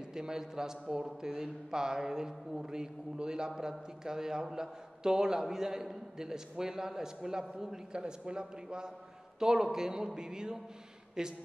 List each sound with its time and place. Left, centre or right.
0.1 s a man's voice: centre